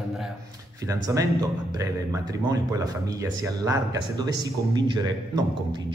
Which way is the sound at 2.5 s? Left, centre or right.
Centre.